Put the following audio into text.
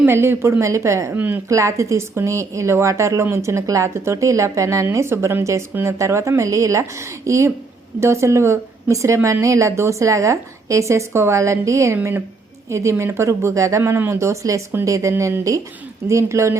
మళ్ళీ ఇప్పుడు మళ్ళీ క్లాత్ తీసుకుని ఇలా వాటర్లో ముంచిన క్లాత్ తోటి ఇలా పెనాన్ని శుభ్రం చేసుకున్న తర్వాత మళ్ళీ ఇలా ఈ దోశలు మిశ్రమాన్ని ఇలా దోశలాగా వేసేసుకోవాలండి. ఇది మినపరుబ్బు కదా, మనము దోశలు వేసుకుండేదనండి. దీంట్లో.